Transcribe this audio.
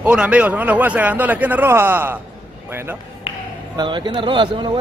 Uno, amigos, son los jueces, ganó la esquina roja. Bueno, ganó la esquina roja, según los jueces.